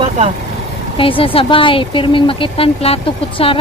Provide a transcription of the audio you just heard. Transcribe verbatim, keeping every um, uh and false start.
Kaysa sa bahay, pirming makitan plato kutsara.